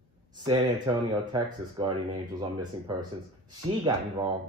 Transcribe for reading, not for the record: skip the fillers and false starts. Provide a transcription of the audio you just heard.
San Antonio, Texas Guardian Angels on Missing Persons. She got involved.